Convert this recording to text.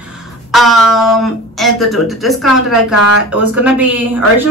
And the discount that I got, it was gonna be originally.